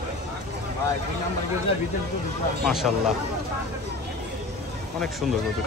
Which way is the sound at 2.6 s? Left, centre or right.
Centre.